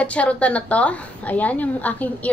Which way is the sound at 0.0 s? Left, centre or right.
Centre.